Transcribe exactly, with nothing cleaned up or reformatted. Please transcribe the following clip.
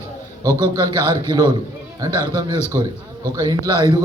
ఒక్కొక్కరికి ఆరు కిలోలు అంటే అర్థం చేసుకోరు, ఒక ఇంట్లో ఐదు.